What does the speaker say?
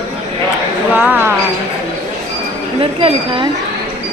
वाह, इधर क्या लिखा है?